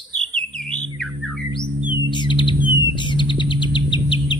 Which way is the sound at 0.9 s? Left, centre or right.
Centre.